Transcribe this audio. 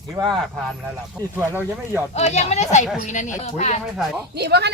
ถือว่าผ่านแล้วล่ะที่ส่วนเรายังไม่หยอด เออยังไม่ได้ใส่ปุ๋ยนะนี่ ปุ๋ยยังไม่ใส่ นี่ว่า